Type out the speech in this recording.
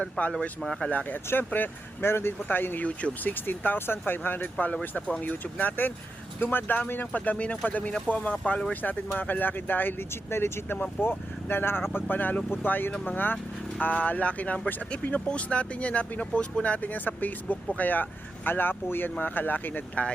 Followers, mga kalaki. At syempre, meron din po tayong YouTube. 16,500 followers na po ang YouTube natin. Dumadami ng padami ng padami na po ang mga followers natin, mga kalaki, dahil legit na legit naman po na nakakapagpanalo po tayo ng mga lucky numbers. At ipinopost natin yan, na pinopost po natin yan sa Facebook po, kaya ala po yan, mga kalaki, na.